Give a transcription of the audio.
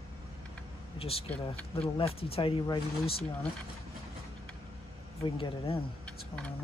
We just get a little lefty-tighty, righty-loosey on it. If we can get it in. What's going on?